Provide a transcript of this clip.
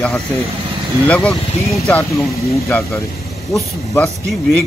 यहाँ से लगभग 3-4 किलोमीटर दूर जाकर उस बस की ब्रेक।